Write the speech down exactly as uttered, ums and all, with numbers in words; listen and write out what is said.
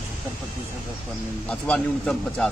सत्तर प्रतिशत अथवा न्यूनतम पचास।